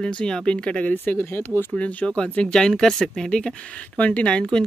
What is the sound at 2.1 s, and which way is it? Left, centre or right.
Speech, left.